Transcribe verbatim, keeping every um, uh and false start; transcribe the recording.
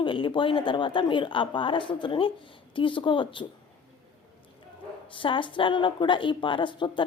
వెళ్ళిపోయిన తర్వాత మీరు ఆ పారసూత్రుని తీసుకోవచ్చు. శాస్త్రాలలో కూడా ఈ పారసూత్ర.